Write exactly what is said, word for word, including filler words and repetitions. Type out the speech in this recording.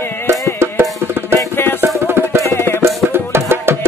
দেখে শুনে।